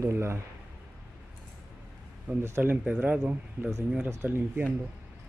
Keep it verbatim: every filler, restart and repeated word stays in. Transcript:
La, donde está el empedrado, la señora está limpiando.